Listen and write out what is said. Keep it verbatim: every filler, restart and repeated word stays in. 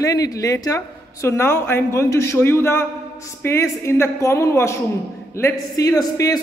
Explain it later. So now I am going to show you the space in the common washroom. Let's see the space.